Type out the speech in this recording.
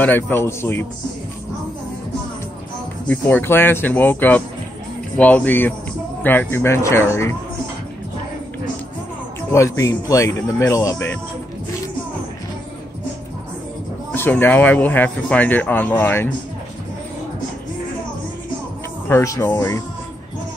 I fell asleep before class and woke up while the documentary was being played in the middle of it. So now I will have to find it online, personally.